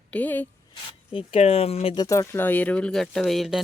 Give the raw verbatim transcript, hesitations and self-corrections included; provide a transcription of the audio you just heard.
ఇక్కడ మిద్దె తోటలో ఎరువులు గట్ట వేయడానికి.